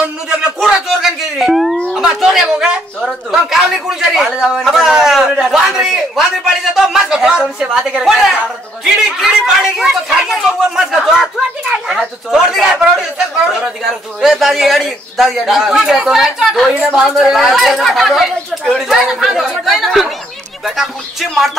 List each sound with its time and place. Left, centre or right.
0.4 s a sound: centre
1.4 s music: centre
1.9 s speech: centre
3.0 s a man's voice: centre
14.3 s a man's voice: centre